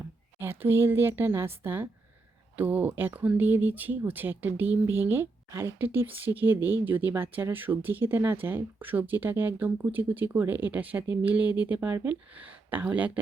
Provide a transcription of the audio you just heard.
এত হেলদি একটা নাস্তা। তো এখন দিয়ে দিচ্ছি হচ্ছে একটা ডিম ভেঙে। আরেকটা টিপস শিখিয়ে দিই, যদি বাচ্চারা সবজি খেতে না চায়, সবজিটাকে একদম কুচি কুচি করে এটার সাথে মিলিয়ে দিতে পারবেন, তাহলে একটা।